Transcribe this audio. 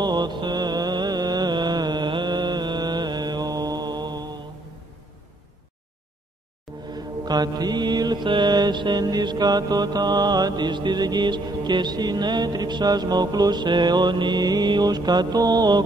Θεό. Κατήλθες εν της κατωτάτης της γης και συνέτριψας μοχλούς αιωνίους.